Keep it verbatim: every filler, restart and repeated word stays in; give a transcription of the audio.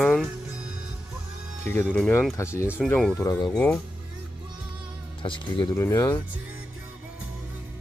길게 누르면 다시 순정으로 돌아가고, 다시 길게 누르면.